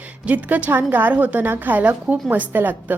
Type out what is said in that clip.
जितकं छान गार होतं ना, खायला खूप मस्त लागतं.